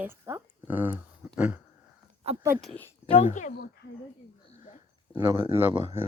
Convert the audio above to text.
했어? 응. 아빠 저기에 뭐 달려져 있는데? 일로 와봐, 일로 와봐.